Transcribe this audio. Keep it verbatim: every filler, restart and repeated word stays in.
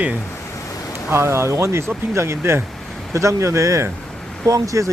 아, 용원리 서핑장인데 재작년에 포항시에서.